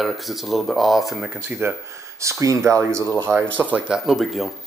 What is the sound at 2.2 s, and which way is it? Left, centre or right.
Speech, right.